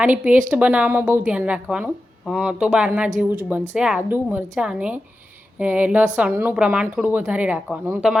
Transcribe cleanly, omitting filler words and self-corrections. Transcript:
આની પેસ્ટ બનાવવામાં બહુ ધ્યાન રાખવાનું, તો બહારના જેવું જ બનશે. આદું, મરચાં અને લસણનું પ્રમાણ થોડું વધારે રાખવાનું. તમારે.